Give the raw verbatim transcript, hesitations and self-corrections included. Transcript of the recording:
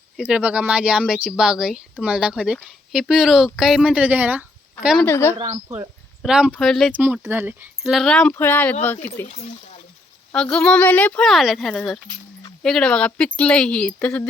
इकडे बघा, माझी आंब्याची बाग आहे, तुम्हाला दाखवते. हे पेरू काय म्हणतात ग ह्याला? काय म्हणतात ग? रामफळ. रामफळ लयच मोठं झाले. ह्याला रामफळ आलेत बघा किती. अगं मम्मी, लय फळ आलेत ह्याला. तर इकडे बघा, पिकलंय ही तसं.